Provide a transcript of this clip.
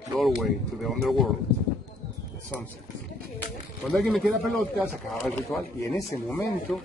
Doorway to the underworld, the sunset. Cuando alguien metía la pelota, se acababa el ritual y en ese momento